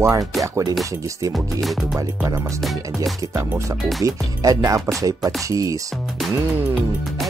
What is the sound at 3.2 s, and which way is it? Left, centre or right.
Music, right.